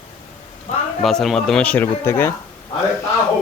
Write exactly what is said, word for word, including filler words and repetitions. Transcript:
বাসের মাধ্যমে শেরপুর থেকে।